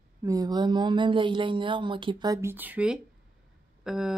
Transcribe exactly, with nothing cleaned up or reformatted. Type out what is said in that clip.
Mais vraiment, même l'eyeliner, moi qui n'ai pas habituée, euh,